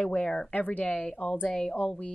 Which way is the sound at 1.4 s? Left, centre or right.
Centre.